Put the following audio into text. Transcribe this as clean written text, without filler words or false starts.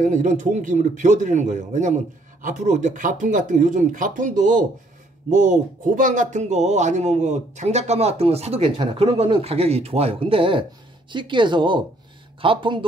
이런 좋은 기물을 비워드리는 거예요. 왜냐면 앞으로 이제 가품 같은 거, 요즘 가품도 뭐 고방 같은 거 아니면 뭐 장작가마 같은 거 사도 괜찮아요. 그런 거는 가격이 좋아요. 근데 쉽게 해서 가품도.